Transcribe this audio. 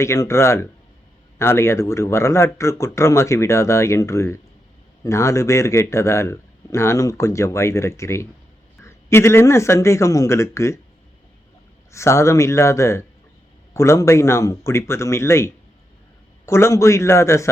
என்றால் நாளை அது ஒரு வரலாற்று குற்றமாகி விடாதா என்று 4 பேர் கேட்டதால் நானும் கொஞ்சம் வாய் திறக்கிறேன். இதில் என்ன சந்தேகம் உங்களுக்கு? சாதம் இல்லாத குழம்பை நாம் குடிப்பதும் இல்லை, குழம்பு இல்லாத.